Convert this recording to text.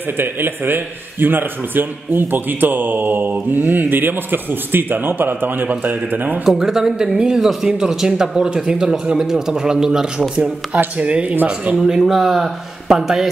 TFT LCD y una resolución un poquito, diríamos que justita, ¿no? Para el tamaño de pantalla que tenemos. Concretamente 1280 x 800, lógicamente no estamos hablando de una resolución HD y más en una pantalla.